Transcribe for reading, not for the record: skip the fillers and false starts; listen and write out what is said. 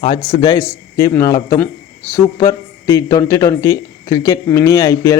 அஜ்ஸ் guys team நடத்தும் super T20 cricket mini IPL.